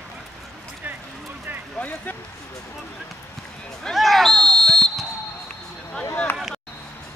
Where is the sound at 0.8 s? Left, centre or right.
Right.